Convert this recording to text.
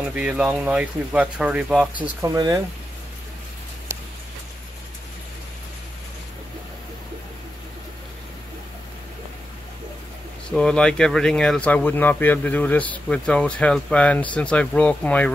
Going to be a long night. We've got 30 boxes coming in. So like everything else, I would not be able to do this without help, and since I broke my